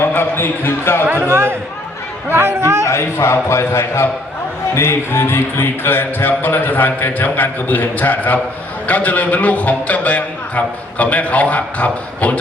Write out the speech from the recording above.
ครับนี่คือก้าวเจริญ แห่งบิ๊กไอฟาร์มควายไทยครับ นี่คือดีกรีแกรนด์แชมป์พระราชทานแกรนด์แชมป์งานกระบือแห่งชาติครับก้าวเจริญเป็นลูกของเจ้าแบงค์ครับกับแม่เขาหักครับผม